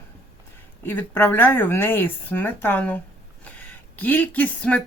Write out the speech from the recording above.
І відправляю в неї сметану. Кількість сметани.